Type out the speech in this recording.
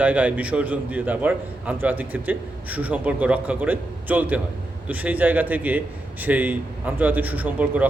জায়গায় বিসর্জন দিয়ে তারপর আন্তর্জাতিক ক্ষেত্রে সুসম্পর্ক রক্ষা করে চলতে হয়। তো সেই জায়গা থেকে সেই আন্তর্জাতিক সুসম্পর্ক।